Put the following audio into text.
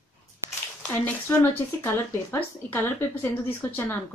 And next one వచ్చేసి colour papers. ఈ colour papers ఎందుకు తీసుకొచ్చాను.